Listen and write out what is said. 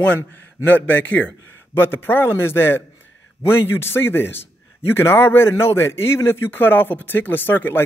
One nut back here. But the problem is that when you see this, you can already know that even if you cut off a particular circuit like